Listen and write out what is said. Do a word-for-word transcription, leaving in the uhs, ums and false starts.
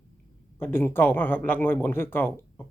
ก็ดึงเก้ามาครับหลักหน่วยบนคือเก้า